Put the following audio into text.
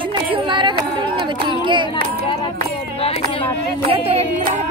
क्यों मारा है बुढ़ड़ी ने बचीड़ के? ये तो एक।